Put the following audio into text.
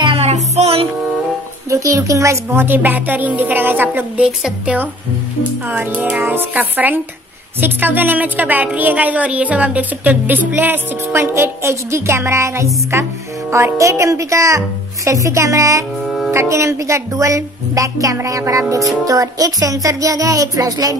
हमारा फोन जो कि लुकिंग वाइज बहुत ही बेहतरीन दिख रहा है गाइस, आप लोग देख सकते हो। और ये रहा इसका फ्रंट, 6000 mAh का बैटरी है गाइस। और ये सब आप देख सकते हो। डिस्प्ले है, 6.8 HD camera है गाइस इसका, और 8 MP का सेल्फी कैमरा है, 13 MP का dual back camera यहाँ पर आप देख सकते हो। और एक सेंसर दिया गया है, एक फ्लैश लाइट।